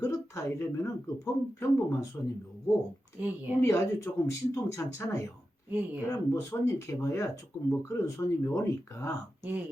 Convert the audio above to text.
그렇다 이러면은 그 평범한 손님이 오고 예, 예. 꿈이 아주 조금 신통찮잖아요. 예, 예. 그럼 뭐 손님 캐봐야 조금 뭐 그런 손님이 오니까 예,